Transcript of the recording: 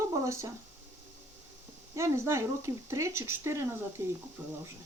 Сподобалася. Я не знаю, років 3 чи 4 назад я її купила вже.